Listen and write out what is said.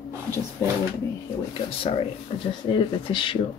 Just bear with me. Here we go. Sorry, I just needed a tissue.